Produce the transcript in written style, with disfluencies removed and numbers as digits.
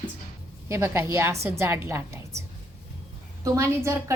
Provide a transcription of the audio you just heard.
हे बघा, हे असं जाड लाटायचं. तुम्हाला जर.